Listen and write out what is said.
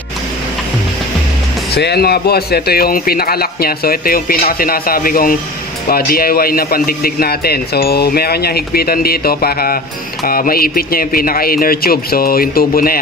So yan mga boss, ito yung pinaka-lock niya. So ito yung pinaka sinasabi kong DIY na pandikdik natin. So meron niyang higpitan dito para maipit niya yung pinaka inner tube. So yung tubo na yan.